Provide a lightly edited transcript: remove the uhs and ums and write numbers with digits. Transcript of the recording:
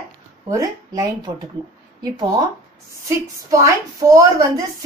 ஒரு லைன் போட்டுக்கணும். இப்போ 6.4 வந்து.